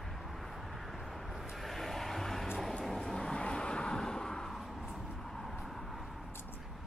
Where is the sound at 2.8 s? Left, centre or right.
Centre.